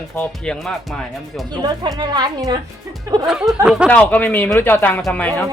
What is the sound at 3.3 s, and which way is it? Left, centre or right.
Speech, centre.